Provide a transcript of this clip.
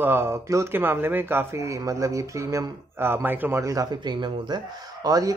Cloth के मामले में काफ़ी, मतलब ये premium micro model काफ़ी प्रीमियम होता है और ये।